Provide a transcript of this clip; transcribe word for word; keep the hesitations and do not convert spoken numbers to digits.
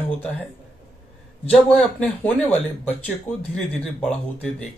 होता है जब वह अपने होने वाले बच्चे को धीरे धीरे बड़ा होते देख।